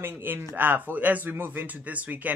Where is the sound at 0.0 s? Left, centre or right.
Right.